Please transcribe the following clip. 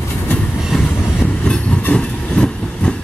(no speech)